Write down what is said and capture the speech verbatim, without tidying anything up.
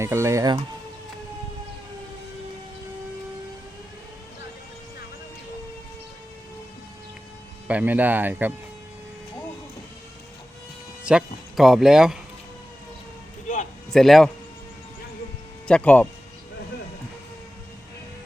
กันแล้ว ไปไม่ได้ครับ ชักขอบแล้ว เสร็จแล้ว ชักขอบ